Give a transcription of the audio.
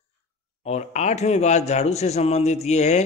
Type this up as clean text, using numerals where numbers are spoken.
और आठवीं बात झाड़ू से संबंधित ये है।